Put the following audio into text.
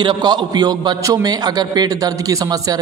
Syrup का उपयोग बच्चों में अगर पेट दर्द की समस्या।